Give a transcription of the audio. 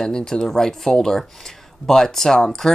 Into the right folder. But currently